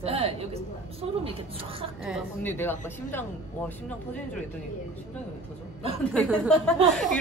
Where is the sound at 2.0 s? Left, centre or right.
Centre.